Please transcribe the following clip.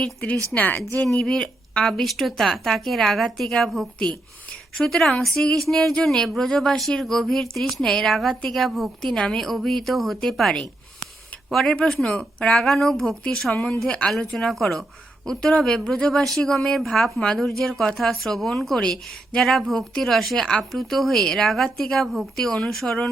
তৃষ্ণা, যে নিবিড় আবিষ্টতা, তাকে রাগাত্মিকা ভক্তি। সুতরাং শ্রীকৃষ্ণের জন্য ব্রজবাসীর গভীর তৃষ্ণাই রাগাত্মিকা ভক্তি নামে অভিহিত হতে পারে। পরের প্রশ্ন, রাগানুগ ভক্তি সম্বন্ধে আলোচনা করো। উত্তর হবে, ব্রজবাসীগণের ভাব মাধুর্যের কথা শ্রবণ করে যারা ভক্তি রসে আপ্লুত হয়ে রাগাত্মিকা ভক্তি অনুসরণ।